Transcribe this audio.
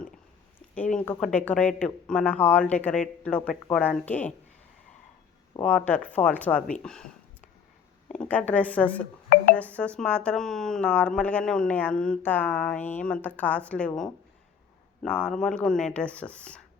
ఇవి ఇంకొక డెకరేటివ్, మన హాల్ డెకరేట్లో పెట్టుకోవడానికి వాటర్ ఫాల్స్ అవి. ఇంకా డ్రెస్సెస్ మాత్రం నార్మల్గానే ఉన్నాయి, అంత ఏమంత కాస్ట్ లేవు, నార్మల్గా ఉన్నాయి డ్రెస్సెస్.